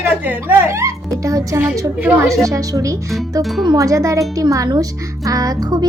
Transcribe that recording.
এটা হচ্ছে আমার ছোট্ট মাসি শাশুড়ি। তো খুব মজাদার একটি মানুষ, খুবই।